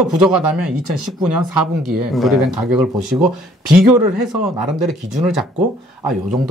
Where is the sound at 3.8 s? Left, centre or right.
Right.